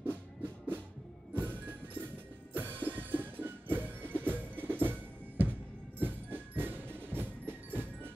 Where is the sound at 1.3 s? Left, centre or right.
Right.